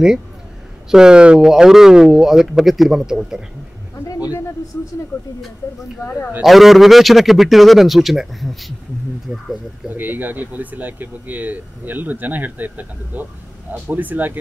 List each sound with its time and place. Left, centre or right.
0.8 s speech: centre
6.4 s a man's voice: centre
9.3 s speech: centre